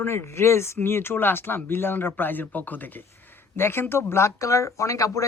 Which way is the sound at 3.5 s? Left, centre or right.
Left.